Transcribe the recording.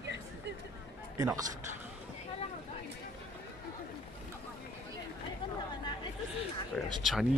In Oxford. There's Chinese.